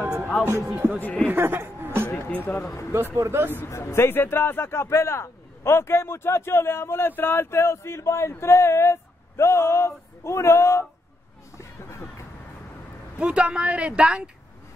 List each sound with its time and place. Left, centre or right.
0.7 s speech: right
2.1 s speech: left
2.6 s a man's voice: left
2.9 s speech: right
3.6 s a man's voice: left
11.5 s music: left
13.2 s speech: centre